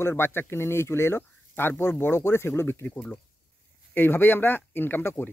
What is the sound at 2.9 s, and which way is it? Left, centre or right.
Speech, left.